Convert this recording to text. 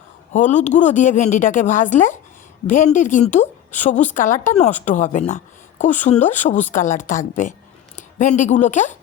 হলুদ গুঁড়ো দিয়ে ভেন্ডিটাকে ভাজলে ভেন্ডির কিন্তু সবুজ কালারটা নষ্ট হবে না, খুব সুন্দর সবুজ কালার থাকবে। ভেন্ডিগুলোকে।